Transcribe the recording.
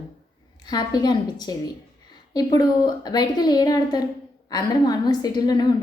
హ్యాపీగా అనిపించేది. ఇప్పుడు బయటికి వెళ్ళి ఏడ ఆడతారు? అందరం ఆల్మోస్ట్ సిటీలోనే.